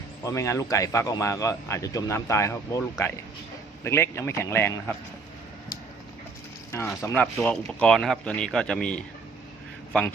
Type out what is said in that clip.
เพราะไม่งั้นลูกไก่ฟักออกมาก็อาจจะจมน้ำตายครับเพราะลูกไก่ เล็กๆ ยังไม่แข็งแรงนะครับ สำหรับตัวอุปกรณ์นะครับ ตัวนี้ก็จะมี ฟัง